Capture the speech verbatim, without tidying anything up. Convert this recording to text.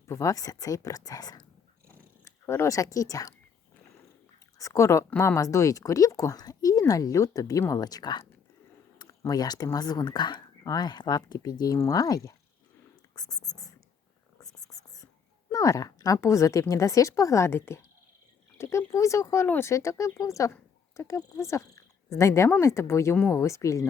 Відбувався цей процес. Хороша кітя. Скоро мама здоїть корівку і наллю тобі молочка. Моя ж ти мазунка. Ой, лапки підіймає. Кс-кс-кс. Кс-кс-кс. Нора, а пузо ти б не дасиш погладити? Таке пузо хороше, таке пузо, таке пузо. Знайдемо ми з тобою мову спільну.